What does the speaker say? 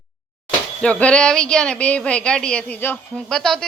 જો ઘરે આવી ગયા ને બે ભાઈ ગાડીએથી. જો હું બતાવતી.